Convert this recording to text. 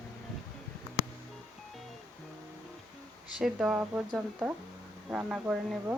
সিদ্ধ হওয়া পর্যন্ত রান্না করে নেব।